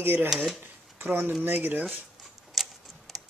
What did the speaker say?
Alligator head, put on the negative.